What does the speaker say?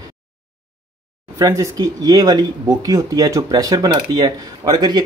friends, इसकी ये वाली बोकी होती है जो प्रेशर बनाती है, और अगर ये